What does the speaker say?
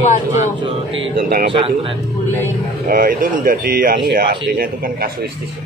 Tentang apa itu? Itu menjadi anu ya, artinya itu kan kasuistis.